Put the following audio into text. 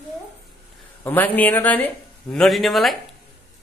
माग्ने होइन त अनि नदिने मलाई।